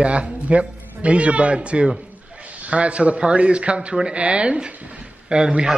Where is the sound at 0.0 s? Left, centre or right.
Right.